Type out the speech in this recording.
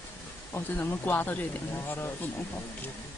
哦，这能不能刮到这个顶上？不能哈。